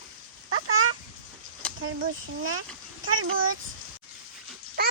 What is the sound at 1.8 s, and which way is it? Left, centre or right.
Speech, right.